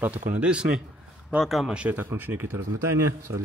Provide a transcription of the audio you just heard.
Prav tako na desni. Roka, manšeta, končnik, hitro razmetenje.